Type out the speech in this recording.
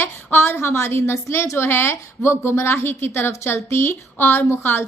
और हमारी नस्लें जो है वो गुमराही की तरफ चलती और मुखालफत।